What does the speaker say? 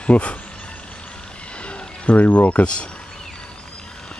Woof. Very raucous.